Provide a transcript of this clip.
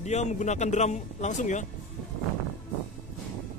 Dia menggunakan drum langsung ya.